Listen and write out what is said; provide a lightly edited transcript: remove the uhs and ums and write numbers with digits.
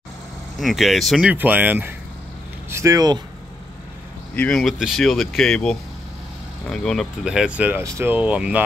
Okay, so new plan. Still, even with the shielded cable, I'm going up to the headset, I still am not.